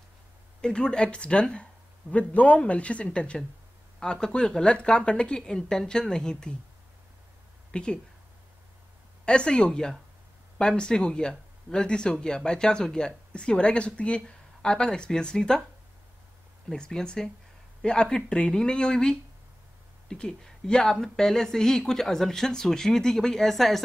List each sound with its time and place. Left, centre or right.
0.6 s speech: centre
7.7 s speech: centre
9.2 s speech: centre
16.7 s speech: centre